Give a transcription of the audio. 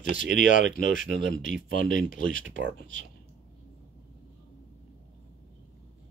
This idiotic notion of them defunding police departments.